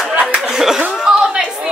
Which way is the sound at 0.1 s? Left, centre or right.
Right.